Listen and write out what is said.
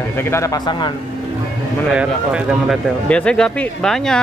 Biasanya kita ada pasangan. Biasanya kita ada retail. Biasanya gapi banyak.